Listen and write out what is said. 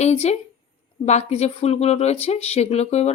এই যে বাকি যে ফুলগুলো রয়েছে সেগুলোকেও এবার।